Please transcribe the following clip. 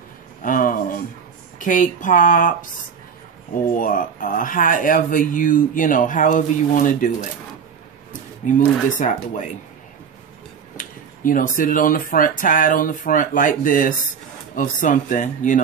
cake pops, or however you want to do it. Let me move this out the way. You know, sit it on the front, tie it on the front like this of something.